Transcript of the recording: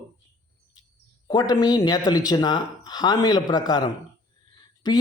కూటమి నేతలిచ్చిన హామీల ప్రకారం.